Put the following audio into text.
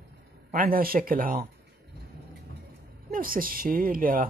وعندها شكلها نفس الشيء اللي راه.